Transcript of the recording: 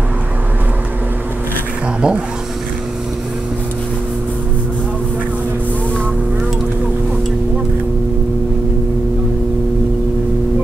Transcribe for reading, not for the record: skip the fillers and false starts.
Bobble.